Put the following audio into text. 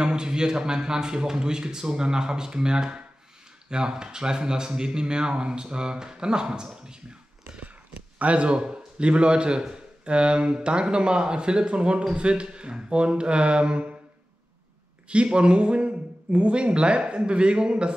Motiviert, habe meinen Plan 4 Wochen durchgezogen. Danach habe ich gemerkt, ja, schleifen lassen geht nicht mehr und dann macht man es auch nicht mehr. Also, liebe Leute, danke nochmal an Philipp von Rundum Fit und keep on moving, bleibt in Bewegung. Das